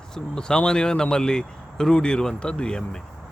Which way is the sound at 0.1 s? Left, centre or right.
Centre.